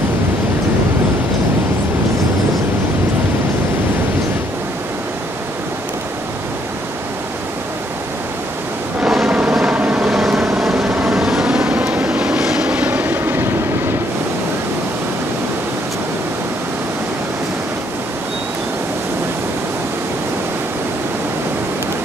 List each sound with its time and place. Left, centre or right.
9.0 s vehicle: centre
10.1 s vehicle: centre; by 13.5 s right